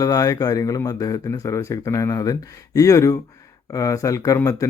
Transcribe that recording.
കാര്യങ്ങളും അദ്ദേഹത്തിന് സർവശക്തനായ നാഥൻ ഈ ഒരു സൽക്കർമ്മത്തിന്.